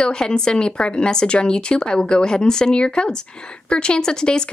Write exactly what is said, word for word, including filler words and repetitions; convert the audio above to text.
Go ahead and send me a private message on YouTube. I will go ahead and send you your codes. For a chance at today's